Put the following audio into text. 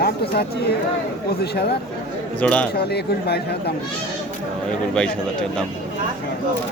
দাম তো চাচ্ছি 25,000। জোড়া? তাহলে 21-22 হাজার দাম। 21-22 হাজার টাকার দাম।